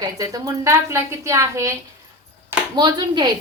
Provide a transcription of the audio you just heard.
तर मुंडा आपला किती आहे मोजून घ्यायचा.